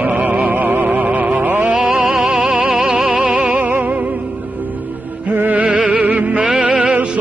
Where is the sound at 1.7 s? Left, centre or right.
Right.